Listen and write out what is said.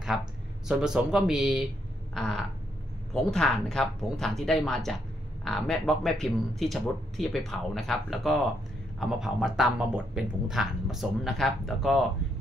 ครับส่วนผสมก็มี ผงถ่านนะครับผงถ่านที่ได้มาจาก แม่บล็อกแม่พิมพ์ที่ชำรุดที่จะไปเผานะครับแล้วก็เอามาเผามาตำมาบดเป็นผงถ่านผสมนะครับแล้วก็